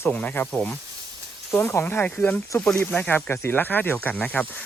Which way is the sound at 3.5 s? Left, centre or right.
Left.